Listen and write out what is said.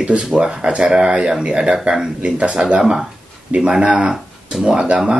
Itu sebuah acara yang diadakan lintas agama, di mana semua agama.